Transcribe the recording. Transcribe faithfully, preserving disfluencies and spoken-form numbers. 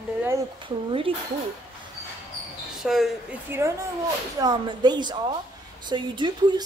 They look pretty cool. So if you don't know what um, these are, so you do put your